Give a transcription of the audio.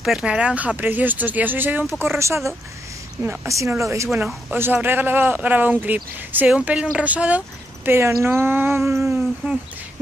Súper naranja, precioso estos días. Hoy se ve un poco rosado. No, así no lo veis. Bueno, os habré grabado un clip. Se ve un pelín rosado, pero no.